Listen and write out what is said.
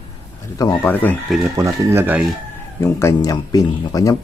At ito mga pare ko, pwede na po natin ilagay yung kanyang pin. Yung kanyang